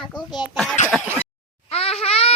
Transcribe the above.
Aku kita. Aha.